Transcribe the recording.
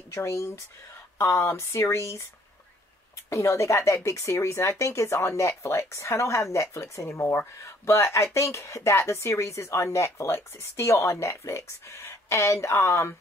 Dreams series. You know, they got that big series, and I think it's on Netflix. I don't have Netflix anymore, but I think that the series is on Netflix. It's still on Netflix. And